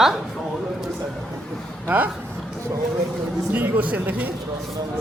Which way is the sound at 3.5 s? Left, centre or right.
Right.